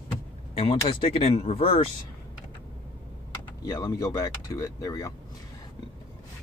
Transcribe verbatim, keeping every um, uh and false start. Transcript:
And once I stick it in reverse, yeah, let me go back to it. There we go.